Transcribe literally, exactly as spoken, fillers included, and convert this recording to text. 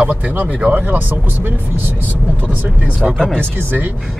Tendo a melhor relação custo-benefício, isso com toda certeza. Foi o que eu pesquisei.